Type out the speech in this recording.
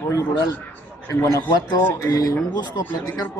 Rural en Guanajuato, y un gusto platicar con